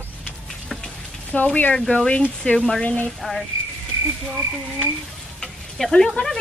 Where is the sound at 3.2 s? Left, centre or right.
Centre.